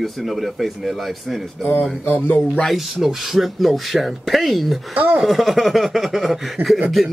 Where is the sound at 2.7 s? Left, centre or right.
Centre.